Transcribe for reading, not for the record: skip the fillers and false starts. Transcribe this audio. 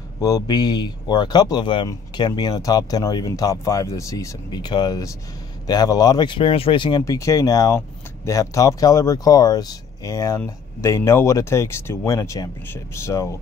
will be, or a couple of them can be in the top 10 or even top 5 this season, because they have a lot of experience racing NPK now. They have top caliber cars, and they know what it takes to win a championship. So